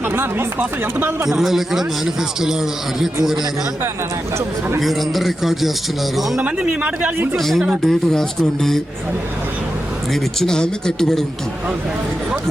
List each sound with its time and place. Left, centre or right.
0.1 s speech: right
1.3 s a man's voice: centre
4.8 s a man's voice: centre
10.4 s speech: centre